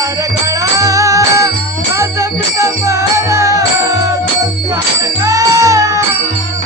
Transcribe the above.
गळा, कास पितांबर, तुळशी हार गळा.